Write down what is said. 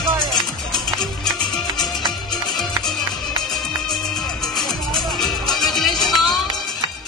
Congratulations all.